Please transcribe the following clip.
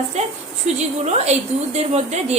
আস্তে সুজিগুলো এই দুধের মধ্যে দিয়ে।